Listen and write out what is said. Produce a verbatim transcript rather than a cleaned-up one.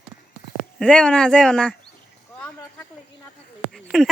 যাইও না, যাইও না। আমরা থাকলে কি না থাকলে কি।